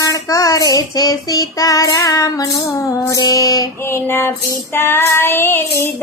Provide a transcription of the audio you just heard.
કરે છે સીતારામનું રે. એના પિતાએ લીધા.